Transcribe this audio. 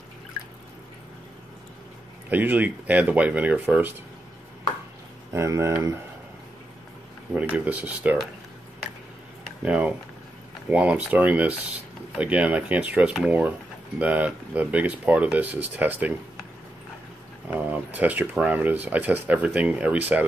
I usually add the white vinegar first, and then I'm going to give this a stir. Now, while I'm stirring this, again, I can't stress more that the biggest part of this is testing. Test your parameters. I test everything every Saturday.